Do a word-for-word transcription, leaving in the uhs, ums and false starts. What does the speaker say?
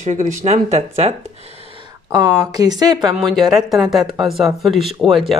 Végül is nem tetszett. Aki szépen mondja a rettenetet, azzal föl is oldja.